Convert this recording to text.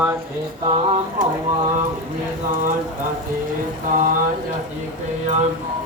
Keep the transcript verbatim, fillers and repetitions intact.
ติตามภวังวิลาสติตายติเกย